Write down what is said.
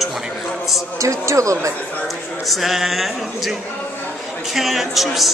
20 minutes. Do a little bit. Sandy, can't you